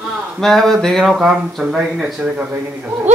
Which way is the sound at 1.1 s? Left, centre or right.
Centre.